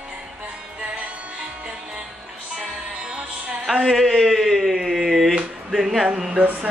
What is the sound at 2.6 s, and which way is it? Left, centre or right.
Music, centre.